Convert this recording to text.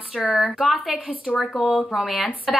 Gothic historical romance about